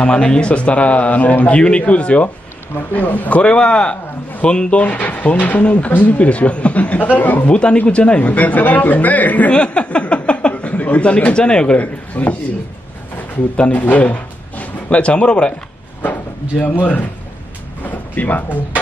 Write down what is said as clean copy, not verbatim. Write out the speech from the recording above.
玉ねぎ、そしたら牛肉ですよ。これは本当の牛肉ですよ。豚肉じゃないよ。豚肉じゃないよこれ。豚肉で。Lek jamur apa rek? Jamur. ピーマン。